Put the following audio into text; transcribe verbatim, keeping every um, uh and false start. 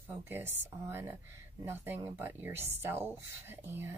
Focus on nothing but yourself and.